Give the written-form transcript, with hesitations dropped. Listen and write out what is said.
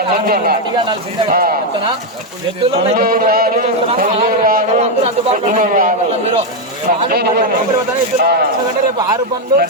రెడీగా ఉండాల్సిందే చెప్తున్నా. ఎద్దులో అయితే అందరూ అందుబాటులో ఉన్నారు. అందరూ రేపు 6 బండ్లు.